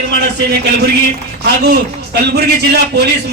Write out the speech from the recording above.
ನಿರ್ಮಾಣ ಸೇನೆ ಕಲಬುರಗಿ ಹಾಗೂ ಕಲಬುರಗಿ ಜಿಲ್ಲಾ ಪೊಲೀಸ್.